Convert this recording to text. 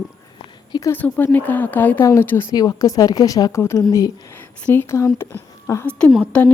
ఇక సుపర్ణిక ఆ కాగితాలను చూసి ఒక్కసారిగా షాక్ అవుతుంది. శ్రీకాంత్ ఆస్తి మొత్తాన్ని